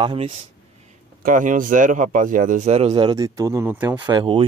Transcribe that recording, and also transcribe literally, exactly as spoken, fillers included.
Armes. Carrinho zero, rapaziada, zero zero de tudo, não tem um ferrugem.